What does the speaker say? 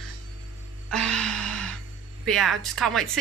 But yeah, I just can't wait to see.